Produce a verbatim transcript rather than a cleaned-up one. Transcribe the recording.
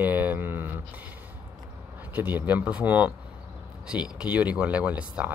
Ehm, che dirvi, è un profumo, sì, che io ricollego all'estate.